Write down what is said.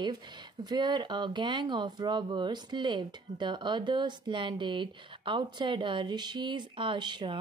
Where a gang of robbers lived. The others landed outside a rishi's ashram.